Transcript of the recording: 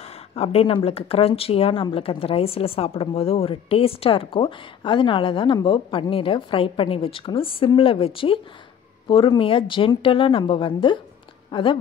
அப்படியே நம்மளுக்கு க்ரன்ச்சியாக நம்மளுக்கு அந்த ரைஸில் சாப்பிடும்போது ஒரு டேஸ்ட்டாக இருக்கும். அதனால தான் நம்ம பன்னீரை ஃப்ரை பண்ணி வச்சுக்கணும். சிம்மில் வச்சு பொறுமையாக ஜென்டலாக நம்ம வந்து அதை.